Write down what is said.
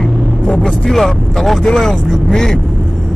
Pooblastila, da lahko delajo z ljudmi.